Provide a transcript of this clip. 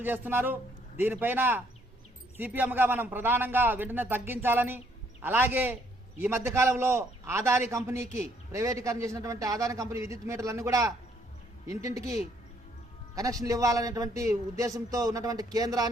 చేస్తున్నారు. దీనిపైన సిపిఎంగా మనం ప్రధానంగా వెంటనే తగ్గించాలని, అలాగే ఈ మధ్యకాలంలో ఆదాని కంపెనీకి ప్రైవేటీకరణ చేసినటువంటి ఆదాని కంపెనీ విద్యుత్ మీటర్లన్నీ కూడా ఇంటింటికి కనెక్షన్లు ఇవ్వాలనేటువంటి ఉద్దేశంతో ఉన్నటువంటి కేంద్రాన్ని.